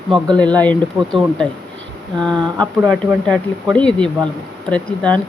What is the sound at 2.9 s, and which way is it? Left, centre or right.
Speech, centre.